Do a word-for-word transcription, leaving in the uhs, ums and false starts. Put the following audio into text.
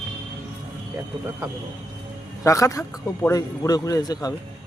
এতটা খাবে না। রাখা থাক, ও পরে ঘুরে ঘুরে এসে খাবে।